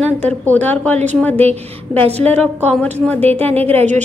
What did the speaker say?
नंतर पोदार कॉलेजमध्ये bachelor of कॉमर्समध्ये त्याने ग्रॅज्युएशन.